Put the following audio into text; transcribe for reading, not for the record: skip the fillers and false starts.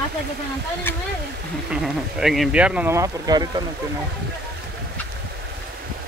Hasta que San Antonio 9. En invierno nomás, porque ahorita no tiene.